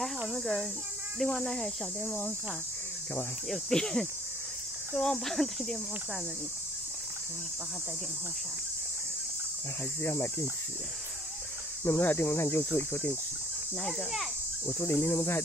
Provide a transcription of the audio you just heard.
还好那个另外那台小电风扇干嘛？有电，就忘帮他带电风扇了你，帮他带电风扇。还是要买电池啊。那么多台电风扇就做一颗电池。哪一个？我说里面那么多台。